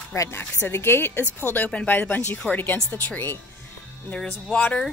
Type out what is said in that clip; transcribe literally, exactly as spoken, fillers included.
Redneck. So the gate is pulled open by the bungee cord against the tree. And there's water.